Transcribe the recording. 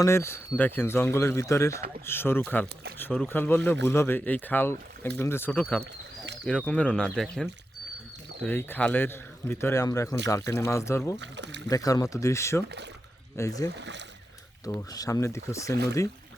দেখেন জঙ্গলের ভিতরের সরু খাল, সরু খাল বললেও ভুল হবে, এই খাল একদম যে ছোট খাল এরকমেরও না। দেখেন তো এই খালের ভিতরে আমরা এখন জাল টেনে মাছ ধরবো, দেখার মতো দৃশ্য। এই যে তো সামনের দিক হচ্ছে নদী।